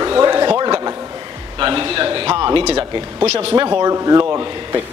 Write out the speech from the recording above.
Hold करना है। नीचे जाके? हाँ, नीचे जाके पुशअप्स में होल्ड लोअर पे।